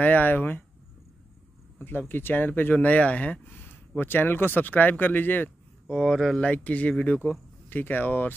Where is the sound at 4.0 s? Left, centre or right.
Left.